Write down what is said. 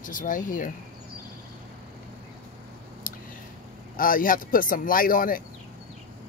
Just right here. You have to put some light on it.